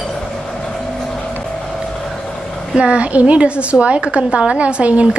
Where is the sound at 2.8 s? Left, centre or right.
Right.